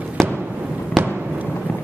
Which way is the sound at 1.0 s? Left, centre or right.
Right.